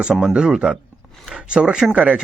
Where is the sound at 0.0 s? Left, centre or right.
Centre.